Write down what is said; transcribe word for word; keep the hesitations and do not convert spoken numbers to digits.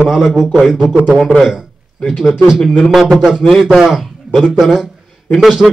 ನಾಲ್ಕು ಬುಕ್ಕು ಐದು ಬುಕ್ಕು ತಗೊಂಡ್ರೆ ಅಟ್ಲೀಸ್ಟ್ ನಿಮ್ಮ ನಿರ್ಮಾಪಕ ಸ್ನೇಹಿತ ಬದುಕ್ತಾನೆ, ಇಂಡಸ್ಟ್ರಿ.